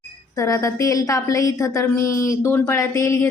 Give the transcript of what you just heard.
तर आता तेल तापलं इथं, तर मी 2 पळ्या तेल घेतलं.